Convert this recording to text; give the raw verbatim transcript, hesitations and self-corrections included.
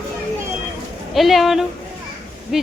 એ લેવાનું.